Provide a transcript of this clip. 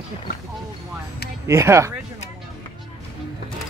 Old one. Yeah. Original one.